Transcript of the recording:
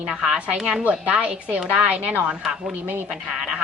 นะคะ ใช้งาน Word ได้ Excel ได้แน่นอนค่ะ พวกนี้ไม่มีปัญหานะคะ